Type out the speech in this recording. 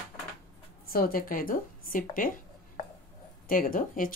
ಸೌತೆಕಾಯ್ದು ಸಿಪ್ಪೆ ತೆಗೆದು.